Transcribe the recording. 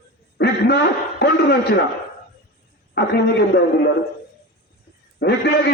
ವಿಘ್ನ ಕೊಂಡ್ರು ನಂಚಿನ ಅಕ್ಲಿನಿಗೆ ಒಂದಿಲ್ಲರು ನಿಕ್ಲೆಗೆ.